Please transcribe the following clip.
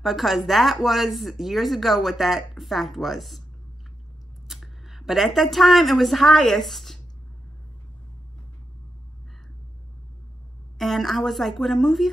Because that was years ago what that fact was. But at that time, it was highest. And I was like, would a movie